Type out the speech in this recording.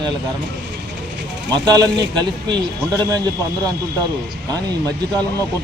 కారణం. మతాలన్నీ కలిపి ఉండడమే అని చెప్పి అందరూ అంటుంటారు. కానీ ఈ మధ్యకాలంలో కొంత